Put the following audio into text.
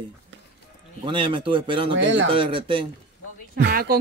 Con ella me estuve esperando que quitar el retén. Ah, con